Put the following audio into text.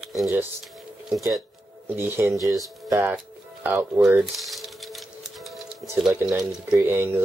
And just get the hinges back outwards to like a 90-degree angle.